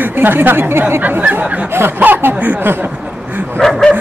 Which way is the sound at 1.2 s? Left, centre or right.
Right.